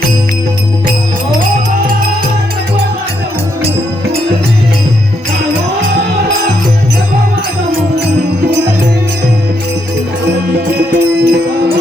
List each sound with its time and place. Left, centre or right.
10.9 s music: right